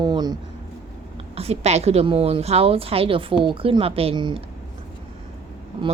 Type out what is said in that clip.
Moon 18คือ The Moon เขาใช้ The Fool ขึ้นมาเป็น